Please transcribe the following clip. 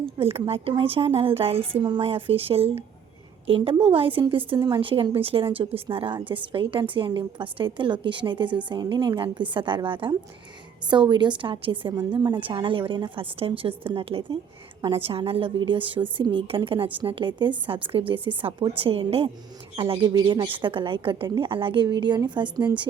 Welcome back to my channel Rayalaseema అమ్మాయి official. ఏంటమ్మో voice వినిపిస్తుంది, మనిషి కనిపించలేదని చూపిస్తున్నారా? Just wait and see అండి. ఫస్ట్ అయితే లొకేషన్ అయితే చూసేయండి, నేను కనిపిస్తా తర్వాత. So video start చేసే ముందు మన ఛానల్ ఎవరైనా ఫస్ట్ టైం చూస్తున్నట్లయితే మన ఛానల్లో వీడియోస్ చూసి మీకు కనుక నచ్చినట్లయితే సబ్స్క్రైబ్ చేసి సపోర్ట్ చేయండి. అలాగే వీడియో నచ్చితే ఒక లైక్ కొట్టండి. అలాగే వీడియోని ఫస్ట్ నుంచి